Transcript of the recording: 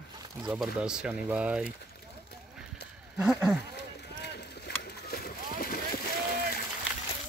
जबरदस्त शानी भाई।